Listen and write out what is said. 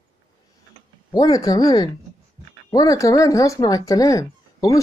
وأنا كمان هسمع الكلام ومش.